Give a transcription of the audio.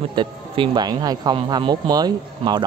Limited phiên bản 2021 mới màu đỏ.